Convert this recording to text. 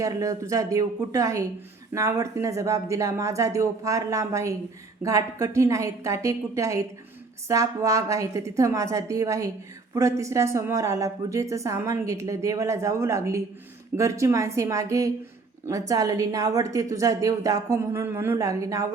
विचारलं, तुझा देव कुठं आहे? नावडतीनं जबाब दिला, माझा देव फार लांब आहे. घाट कठीण आहेत, काटेकुटे आहेत, साप वाघ आहेत, तिथं माझा देव आहे. पुढं तिसरा सोमवार आला. पूजेचं सामान घेतलं, देवाला जाऊ लागली. घरची माणसे मागे चालली. नावडते तुझा देव दाखव म्हणून म्हणू लागली.